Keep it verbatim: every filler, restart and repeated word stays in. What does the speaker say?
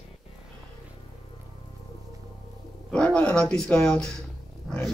Do I wanna knock this guy out? I